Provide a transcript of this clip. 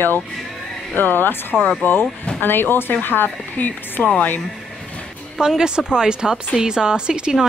Oh, that's horrible. And they also have poop slime. Fungus surprise tubs, these are 69.